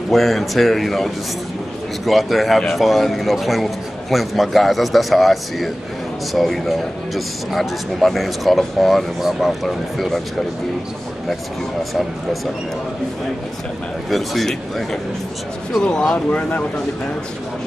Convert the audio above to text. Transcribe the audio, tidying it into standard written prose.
Wear and tear, you know, just go out there having fun, you know, playing with my guys. That's how I see it. So, you know, when my name's called upon and when I'm out there on the field, I just got to do and execute my assignment the best I can. Good to see you. Thank you. Feel a little odd wearing that without any pads.